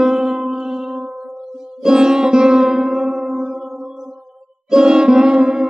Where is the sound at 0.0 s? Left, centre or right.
Centre.